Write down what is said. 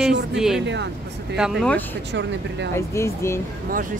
Здесь день. Бриллиант. Посмотри, там ночь, черный бриллиант. А здесь день.